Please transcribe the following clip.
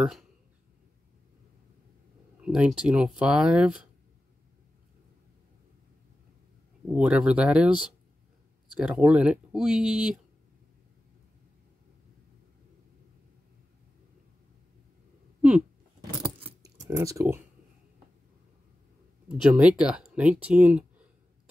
1905. Whatever that is. It's got a hole in it. Whee! That's cool. Jamaica, 19.